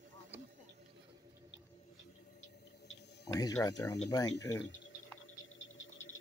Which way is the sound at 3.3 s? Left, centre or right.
Centre.